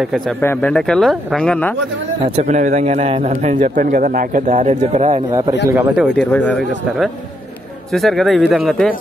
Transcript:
బెండకల్లు రంగన్న చెప్పిన విధంగానే ఆయన నేను చెప్పాను కదా, నాకైతే ఆ రేట్ చెప్పారు, ఆయన వ్యాపారికులు కాబట్టి 1.20 వరకు చెప్తారు. చూశారు కదా ఈ విధంగా అయితే.